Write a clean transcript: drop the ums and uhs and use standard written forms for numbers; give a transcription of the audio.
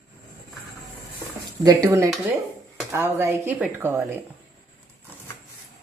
గట్టిగా ఉన్నట్టువే ఆవగాయకి పెట్టుకోవాలి.